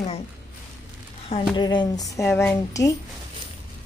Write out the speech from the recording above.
970.